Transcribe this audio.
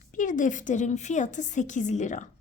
Bir defterin fiyatı 8 lira.